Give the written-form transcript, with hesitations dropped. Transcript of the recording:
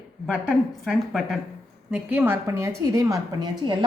Button, front button நெக்கே mark பண்ணியாச்சு, இதே mark பண்ணியாச்சு. எல்லா.